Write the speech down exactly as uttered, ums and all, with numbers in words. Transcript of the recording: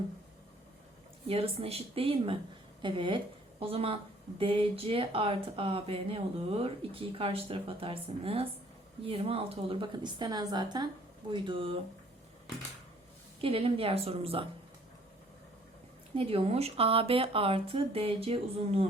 Yarısına eşit değil mi? Evet. O zaman D C artı A B ne olur? ikiyi karşı tarafa atarsanız yirmi altı olur. Bakın istenen zaten buydu. Gelelim diğer sorumuza. Ne diyormuş? A B artı D C uzunluğu.